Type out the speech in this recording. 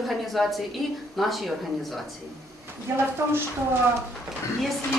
Організації і нашій організації. Дело в том, что если